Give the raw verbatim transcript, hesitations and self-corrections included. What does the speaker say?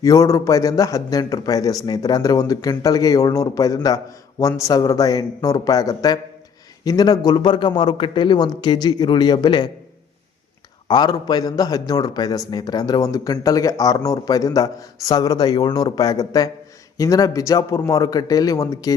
ಏಳು ರೂಪಾಯಿದಿಂದ ಹದಿನೆಂಟು ರೂಪಾಯಿ ಇದೆ ಸ್ನೇಹಿತರೆ. ಅಂದರೆ ಒಂದು ಕ್ವಿಂಟಲ್ಗೆ ಏಳ್ನೂರು ರೂಪಾಯಿದಿಂದ ಒಂದು ಸಾವಿರದ ಎಂಟುನೂರು ರೂಪಾಯಿ ಆಗುತ್ತೆ. ಇಂದಿನ ಗುಲ್ಬರ್ಗ ಮಾರುಕಟ್ಟೆಯಲ್ಲಿ ಒಂದು ಕೆ ಜಿ ಈರುಳ್ಳಿಯ ಬೆಲೆ ಆರು ರೂಪಾಯಿದಿಂದ ಹದಿನೇಳು ರೂಪಾಯಿ ಇದೆ ಸ್ನೇಹಿತರೆ. ಅಂದರೆ ಒಂದು ಕ್ವಿಂಟಲ್ಗೆ ಆರುನೂರು ರೂಪಾಯಿದಿಂದ ಸಾವಿರದ ಏಳ್ನೂರು ರೂಪಾಯಿ ಆಗುತ್ತೆ. ಇಂದಿನ ಬಿಜಾಪುರ ಮಾರುಕಟ್ಟೆಯಲ್ಲಿ ಒಂದು ಕೆ.